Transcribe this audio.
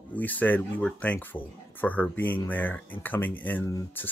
We said we were thankful for her being there and coming in to